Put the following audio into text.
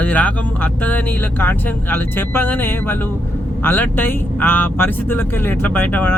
అది రాక అత్తదని ఇలా కాన్షియన్స్ వాళ్ళు చెప్పగానే వాళ్ళు అలర్ట్ అయ్యి ఆ పరిస్థితులకు వెళ్ళి ఎట్లా బయటపడాలి.